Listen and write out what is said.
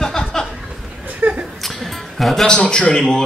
That's not true anymore.